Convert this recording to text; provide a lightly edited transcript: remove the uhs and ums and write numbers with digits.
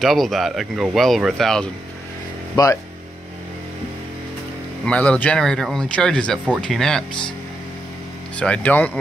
Double that. I can go well over 1,000. But my little generator only charges at 14 amps. So I don't